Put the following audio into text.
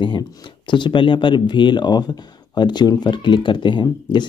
हैं। सबसे पहले यहाँ पर व्हील ऑफ फॉर्च्यून पर क्लिक करते हैं। जैसे।